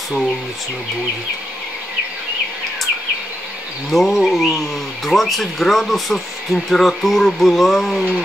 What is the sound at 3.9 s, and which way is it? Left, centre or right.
Speech, centre.